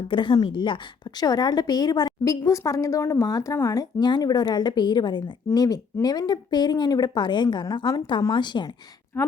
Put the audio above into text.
ആഗ്രഹമില്ല. പക്ഷെ ഒരാളുടെ പേര് ബിഗ് ബോസ് പറഞ്ഞതുകൊണ്ട് മാത്രമാണ് ഞാനിവിടെ ഒരാളുടെ പേര് പറയുന്നത്. നെവിന്റെ പേര് ഞാനിവിടെ പറയാൻ കാരണം അവൻ തമാശയാണ്.